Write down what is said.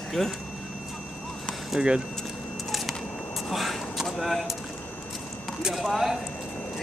Good? You're good. My bad. You got 5?